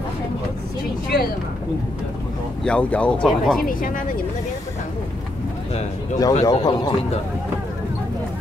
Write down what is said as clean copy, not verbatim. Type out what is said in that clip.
摇摇晃晃。行李箱拉到你们那边不挡路。摇摇晃晃。的。